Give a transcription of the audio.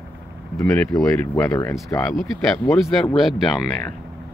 The manipulated weather and sky. Look at that. What is that red down there?